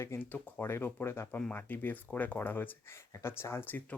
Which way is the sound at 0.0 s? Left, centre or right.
Left.